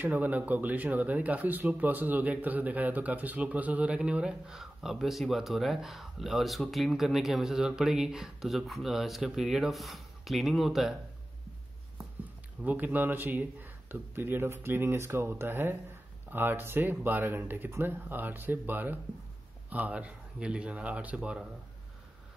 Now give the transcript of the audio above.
होगा ना कोगुलेशन होगा, तो काफ़ी स्लो प्रोसेस हो गया एक तरह से देखा जाए तो। काफ़ी स्लो प्रोसेस हो रहा है कि नहीं हो रहा है? ऑब्वियस ही बात हो रहा है। और इसको क्लीन करने की हमेशा जरूरत पड़ेगी। तो जब इसका period of cleaning होता है वो कितना होना चाहिए? तो period of cleaning इसका होता है 8 से 12 घंटे। कितना? 8 से 12 आवर, ये लिख लेना, 8 से 12 आवर।